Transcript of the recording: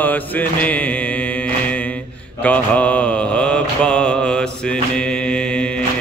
ने, कहा अब्बास ने।